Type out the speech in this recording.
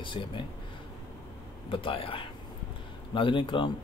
से हमें बताया है। नाज़रीन कराम,